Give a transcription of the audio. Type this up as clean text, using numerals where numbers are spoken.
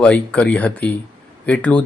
કરી હતી. એટલું.